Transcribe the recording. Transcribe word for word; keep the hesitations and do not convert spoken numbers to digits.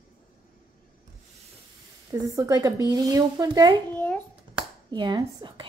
Does this look like a bee to you, Opunte? Yes. Yes. Okay.